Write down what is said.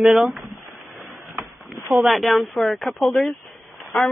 Middle. Pull that down for cup holders.